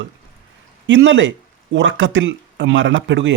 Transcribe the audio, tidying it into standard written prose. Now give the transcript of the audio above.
ഇന്നലെ ഉറക്കത്തിൽ മരണപ്പെടുകയായിരുന്നു.